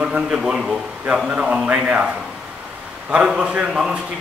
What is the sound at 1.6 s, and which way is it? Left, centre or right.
Speech, right.